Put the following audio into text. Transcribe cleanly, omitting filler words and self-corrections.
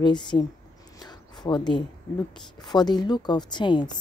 Him for the look of things.